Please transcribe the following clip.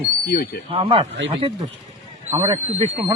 কি হয়েছে? আমার হাতের দোষ, আমার একটু বেশ কম।